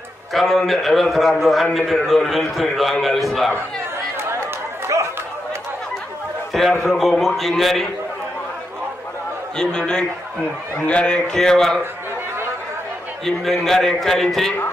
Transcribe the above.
Kala no neɗɗo weltoran ɗo hannde mbeɗa ɗon weltori ɗo angal l'islam. Terto ngo moƴƴi ngari, yimɓe ɓe ngare keewal, yimɓe ngare qualité.